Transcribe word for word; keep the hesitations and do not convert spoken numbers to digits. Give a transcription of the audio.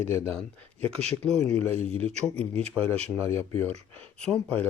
Medyadan yakışıklı oyuncuyla ilgili çok ilginç paylaşımlar yapıyor. Son paylaşımı.